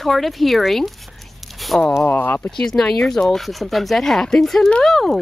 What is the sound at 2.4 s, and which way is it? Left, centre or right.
Speech, centre.